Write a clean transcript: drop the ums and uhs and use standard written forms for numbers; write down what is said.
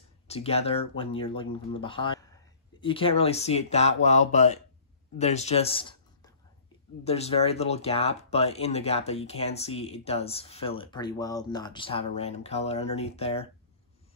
Together when you're looking from the behind. You can't really see it that well, but there's very little gap, but in the gap that you can see, it does fill it pretty well, not just have a random color underneath there.